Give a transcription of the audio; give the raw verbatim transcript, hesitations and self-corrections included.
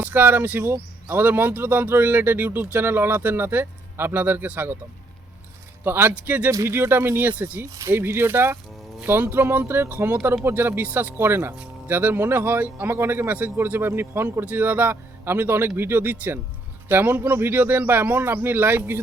নমস্কার, আমি শিবু। আমাদের মন্ত্রতন্ত্র related YouTube channel অনাথের নাথে আপনাদেরকে স্বাগতম। তো আজকে যে ভিডিওটা আমি নিয়ে এসেছি, এই ভিডিওটা তন্ত্রমন্ত্রের ক্ষমতার উপর যারা বিশ্বাস করে না, যাদের মনে হয়, আমাকে অনেকে মেসেজ করেছে বা এমনি ফোন করেছে যে দাদা আপনি তো অনেক ভিডিও দিচ্ছেন, তো এমন কোনো ভিডিও দেন বা এমন আপনি লাইভ কিছু।